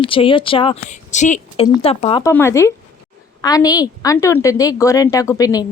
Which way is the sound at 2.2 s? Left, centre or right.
Centre.